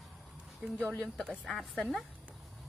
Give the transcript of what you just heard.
យើងយកលាងទឹកឲ្យស្អាតសិនណា។